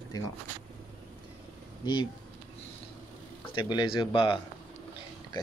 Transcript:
Tengok. Ni stabilizer bar. Dekat.